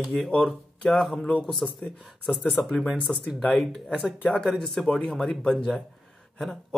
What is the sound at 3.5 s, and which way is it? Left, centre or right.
Speech, centre.